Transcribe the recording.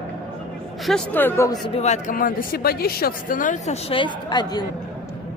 Шестой гол забивает команда Сибади, счет становится 6-1.